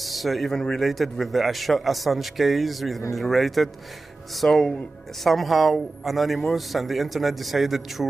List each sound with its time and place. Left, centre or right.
0.0 s a man's voice: centre